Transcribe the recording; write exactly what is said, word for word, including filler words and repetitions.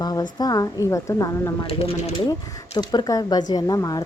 ಭಾವಿಸ್ತಾ ಇವತ್ತು ನಾನು ನಮ್ಮ ಅಡುಗೆ ಮನೆಯಲ್ಲಿ ತುಪ್ಪರಕಾಯಿ ಬಜ್ಜಿಯನ್ನು ಮಾಡ್ತಾ.